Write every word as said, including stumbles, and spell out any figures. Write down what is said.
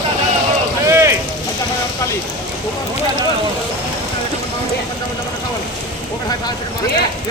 પચાસ અડતાલીસ, પંચાવન, એકાવન, બાવન, પંચાવન, એકાવન, ઓગણસાઠ, સાઠ.